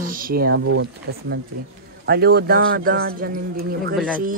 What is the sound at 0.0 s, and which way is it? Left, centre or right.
Speech, right.